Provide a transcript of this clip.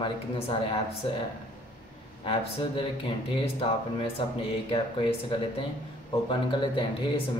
हमारे कितने सारे ऐप्स दे रखे हैं, ठीक है। तो आप इनमें से अपने एक ऐप को ऐसे कर लेते हैं, ओपन कर लेते हैं, ठीक है।